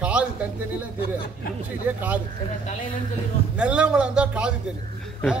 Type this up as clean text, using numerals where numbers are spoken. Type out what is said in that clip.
காது தனித்தனியெல்லாம் தெரியாது, உச்சியிலே காது. நல்லவங்களா இருந்தா காது தெரியும்.